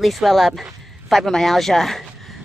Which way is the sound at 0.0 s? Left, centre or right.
Centre.